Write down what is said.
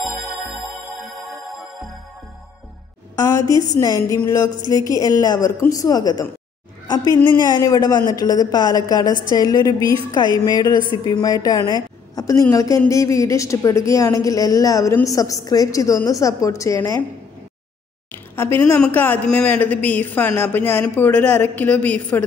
ആദീസ് 19 വ്ലോഗ്സിലേക്ക് എല്ലാവർക്കും സ്വാഗതം. അപ്പോൾ ഇന്ന് ഞാനിവിടെ വന്നിട്ടുള്ളത് പാലക്കാട് സ്റ്റൈലിലൊരു ബീഫ് കൈമയുടെ റെസിപ്പിയുമായിട്ടാണ്. അപ്പോൾ നിങ്ങൾക്ക് എന്റെ ഈ വീഡിയോ ഇഷ്ടപ്പെടുകയാണെങ്കിൽ എല്ലാവരും സബ്സ്ക്രൈബ് ചെയ്തൊന്ന് സപ്പോർട്ട് ചെയ്യണേ. അപ്പം ഇനി നമുക്ക് ആദ്യമേ വേണ്ടത് ബീഫാണ്. അപ്പോൾ ഞാനിപ്പോൾ ഇവിടെ ഒരു 1/2 കിലോ ബീഫ്.